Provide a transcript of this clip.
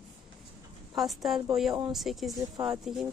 Pastel boya 18'li Fatih'in.